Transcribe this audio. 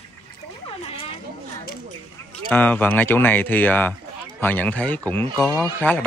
Và ngay chỗ này thì Hoàng nhận thấy cũng có khá là